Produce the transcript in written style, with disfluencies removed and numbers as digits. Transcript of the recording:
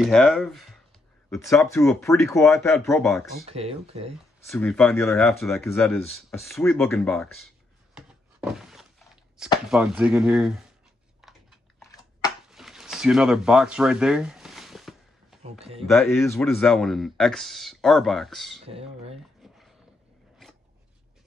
We have the top to a pretty cool iPad Pro box. Okay. So we can find the other half to that, because that is a sweet looking box. Let's keep on digging here. See another box right there. Okay. That is, what is that one? An XR box. Okay, all right.